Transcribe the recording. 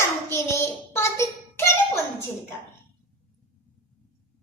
നമുക്കിനി പതുക്കെ പൊന്തിച്ചെടുക്കാം.